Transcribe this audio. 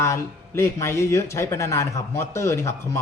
เลขไมล์เยอะๆใช้ไปนานๆนะครับมอเตอร์นี่ครับเขม่า